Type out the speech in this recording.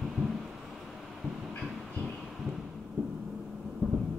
(no speech)